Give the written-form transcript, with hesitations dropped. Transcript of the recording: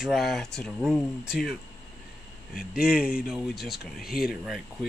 Dry to the room temp. And then, you know, we just gonna hit it right quick.